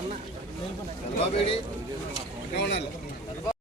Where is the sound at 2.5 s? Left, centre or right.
Left.